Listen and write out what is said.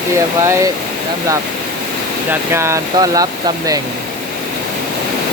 เตรียมไว้สำหรับ จัดงานต้อนรับตำแหน่ง